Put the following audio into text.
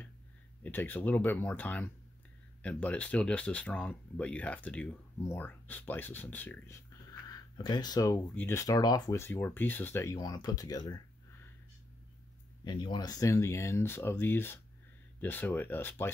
It takes a little bit more time, but it's still just as strong, but you have to do more splices in series. Okay, so you just start off with your pieces that you want to put together, and you want to thin the ends of these just so it splices.